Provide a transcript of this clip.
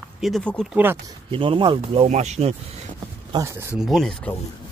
E de făcut curat. E normal la o mașină. Astea sunt bune scaune.